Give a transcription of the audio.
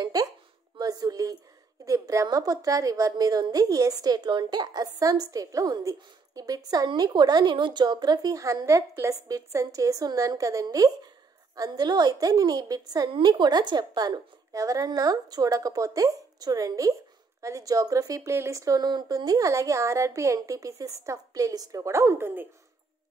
అంటే మజులి. ఇది బ్రహ్మపుత్ర రివర్ మీద ఉంది. ఏ స్టేట్లో అంటే అస్సాం స్టేట్లో ఉంది. ఈ బిట్స్ అన్నీ కూడా నేను జోగ్రఫీ 100+ బిట్స్ అని చేసి ఉన్నాను కదండి, అందులో అయితే నేను ఈ బిట్స్ అన్నీ కూడా చెప్పాను. ఎవరన్నా చూడకపోతే చూడండి, అది జోగ్రఫీ ప్లేలిస్ట్లోనూ ఉంటుంది, అలాగే RRB NTPC stuff ప్లేలిస్ట్లో కూడా ఉంటుంది.